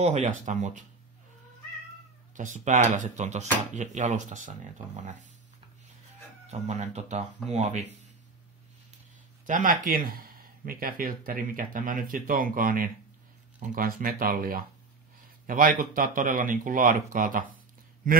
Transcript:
Pohjasta, mut tässä päällä sitten on tuossa jalustassa niin tuommoinen muovi. Tämäkin, mikä filtteri, mikä tämä nyt sitten onkaan, niin on kans metallia. Ja vaikuttaa todella niin kuin laadukkaalta.